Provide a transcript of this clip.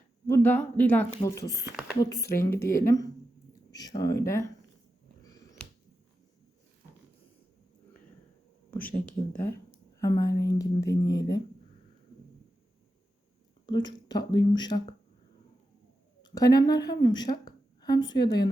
Bu da Lilac Lotus. Lotus rengi diyelim. Şöyle. Bu şekilde. Hemen rengini deneyelim. Bu da çok tatlı, yumuşak. Kalemler hem yumuşak hem suya dayanıklı.